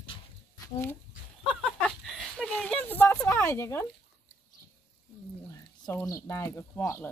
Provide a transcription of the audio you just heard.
មកគេញ៉ាំសបកស្វាយចឹងកូនសូនឹងដៃក៏ខ្វក់លើ។